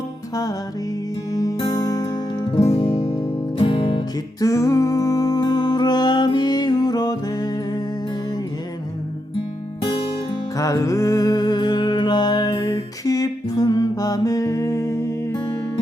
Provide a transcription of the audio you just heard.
못하리. 귀뚜라미 울어대는 가을날 깊은 밤에.